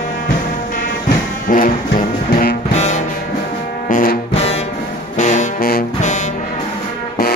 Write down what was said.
(no speech)